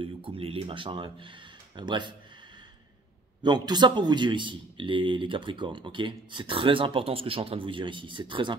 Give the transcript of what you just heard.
Ukulélé, machin, bref. Donc tout ça pour vous dire ici, les Capricornes, ok? C'est très important ce que je suis en train de vous dire ici. C'est très important.